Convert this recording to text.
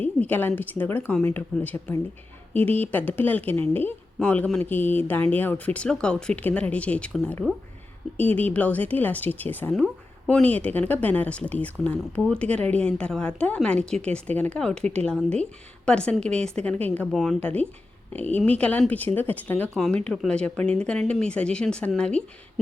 మీకు ఎలా అనిపించిందో కూడా కామెంట్ రూపంలో చెప్పండి. ఇది పెద్ద పిల్లలకేనండి. మామూలుగా మనకి దాండియా అవుట్ఫిట్స్లో ఒక అవుట్ఫిట్ కింద రెడీ చేయించుకున్నారు. ఇది బ్లౌజ్ అయితే ఇలా స్టిచ్ చేశాను. ఓణి అయితే కనుక బెనారస్లో తీసుకున్నాను. పూర్తిగా రెడీ అయిన తర్వాత మ్యానిక్యూకి వేస్తే కనుక అవుట్ఫిట్ ఇలా ఉంది. పర్సన్కి వేస్తే కనుక ఇంకా బాగుంటుంది. మీకు ఎలా అనిపించిందో ఖచ్చితంగా కామెంట్ రూపంలో చెప్పండి. ఎందుకంటే మీ సజెషన్స్ అన్నవి.